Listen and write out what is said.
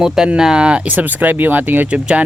Na i-subscribe yung ating YouTube channel.